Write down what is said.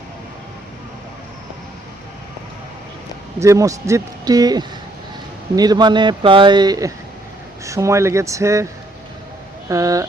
যে মসজিদটি নির্মাণে প্রায় সময় লেগেছে।